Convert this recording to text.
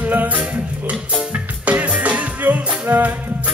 Life. This is your life.